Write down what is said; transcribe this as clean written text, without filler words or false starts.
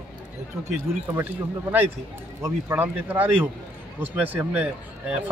चूँकि jury committee जो हमने बनाई थी वो अभी परिणाम लेकर आ रही होगी, उसमें से हमने।